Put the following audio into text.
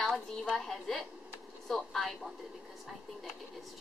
Now Diva has it, so I bought it because I think that it is